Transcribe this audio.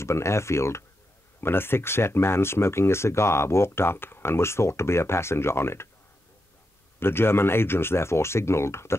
Airfield when a thick-set man smoking a cigar walked up and was thought to be a passenger on it. The German agents therefore signaled that